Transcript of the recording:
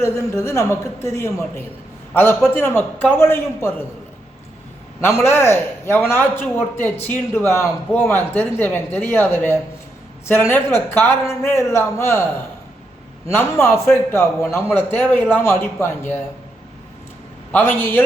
நமக்கு தெரிய மாட்டேங்குது. அதை பற்றி நம்ம கவலையும் படுறதில்லை. நம்மளை எவனாச்சும் ஒருத்தன் சீண்டுவான், போவான், தெரிஞ்சவன் தெரியாதவன், சில நேரத்தில் காரணமே இல்லாமல் நம்ம அஃபெக்ட் ஆகும், நம்மளை தேவையில்லாமல் அடிப்பாங்க. அவங்க.